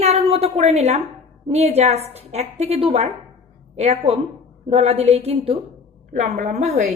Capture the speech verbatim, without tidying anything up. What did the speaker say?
নাড়ুর মতো করে নিলাম, নিয়ে জাস্ট এক থেকে দুবার এরকম ডলা দিলেই কিন্তু লম্বা লম্বা হয়ে।